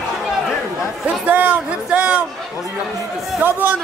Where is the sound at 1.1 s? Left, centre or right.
Right.